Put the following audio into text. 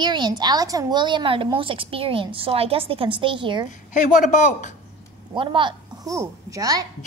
Alex and William are the most experienced, so I guess they can stay here. Hey, what about... What about who? Jutt?